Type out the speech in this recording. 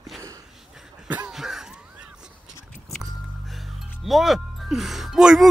Mooi. Mooi.